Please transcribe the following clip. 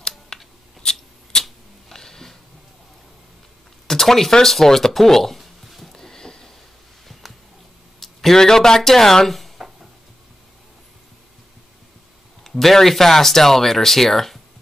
The 21st floor is the pool. Here we go back down. Very fast elevators here.